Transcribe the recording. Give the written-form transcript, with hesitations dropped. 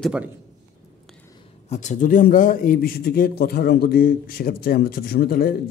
পারি। আচ্ছা, যদি আমরা এই বিষয়টিকে কথার অঙ্ক দিয়ে শেখাতে চাই আমরা ছোটো সময়, তাহলে।